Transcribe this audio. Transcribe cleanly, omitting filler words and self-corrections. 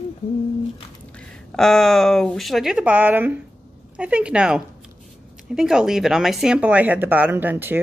Oh, should I do the bottom? I think no. I think I'll leave it. On my sample, I had the bottom done too.